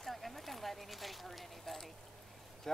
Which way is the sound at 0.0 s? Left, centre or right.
Centre.